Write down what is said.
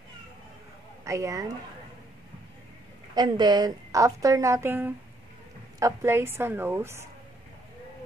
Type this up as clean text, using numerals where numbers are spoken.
Ayan. And then, after natin apply sa nose,